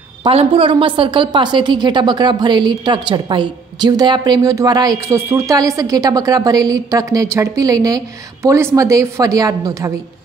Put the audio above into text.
Palanpur aroma circle પાસેથી ઘેટા બકરા ભરેલી ટ્રક ઝડપાઈ. જીવદયા પ્રેમીઓ દ્વારા 147 ઘેટા બકરા ભરેલી ટ્રકને ઝડપી લઈને પોલીસ મધ્યે ફરિયાદ નોંધાવી.